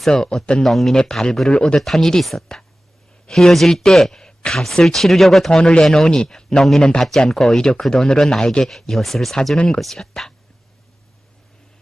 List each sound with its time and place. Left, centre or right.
0.1 s speech: centre
1.5 s speech: centre
1.8 s speech: centre
4.8 s speech: centre
5.5 s speech: centre